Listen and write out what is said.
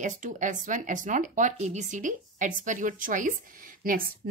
S2, S1, S0 or ABCD as per your choice. Next,